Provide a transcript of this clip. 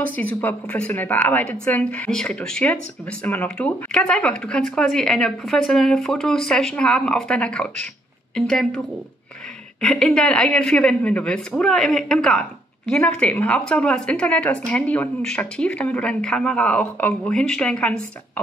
Die super professionell bearbeitet sind, nicht retuschiert, du bist immer noch du. Ganz einfach, du kannst quasi eine professionelle Fotosession haben auf deiner Couch, in deinem Büro, in deinen eigenen vier Wänden, wenn du willst, oder im Garten. Je nachdem. Hauptsache, du hast Internet, du hast ein Handy und ein Stativ, damit du deine Kamera auch irgendwo hinstellen kannst.